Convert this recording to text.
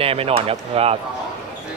น่ไม่นอนครับว่า